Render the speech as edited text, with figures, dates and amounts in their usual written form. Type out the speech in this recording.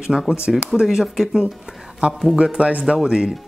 Não aconteceu. E por aí já fiquei com a pulga atrás da orelha.